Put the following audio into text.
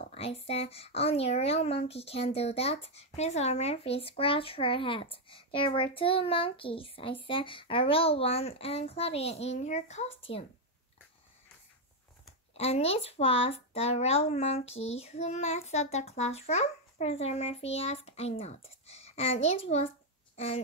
I said. Only a real monkey can do that. Principal Murphy scratched her head. There were two monkeys, I said, a real one and Claudia in her costume. And it was the real monkey who messed up the classroom? Principal Murphy asked. I nodded. And it was.